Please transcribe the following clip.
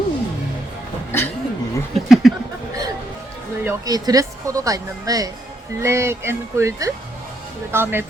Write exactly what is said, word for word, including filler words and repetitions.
오늘 여기 드레스 코드가 있는데 black and gold, 그다음에.